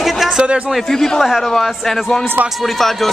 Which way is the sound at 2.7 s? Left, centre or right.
Centre.